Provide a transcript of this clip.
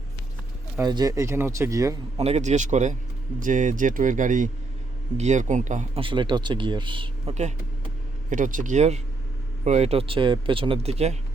এই যে এইখানে হচ্ছে গিয়ার। অনেকে জিজ্ঞেস করে যে জেটু এর গাড়ি গিয়ার কোনটা, আসলে এটা হচ্ছে গিয়ার। ওকে, এটা হচ্ছে গিয়ার, এটা হচ্ছে পেছনের দিকে।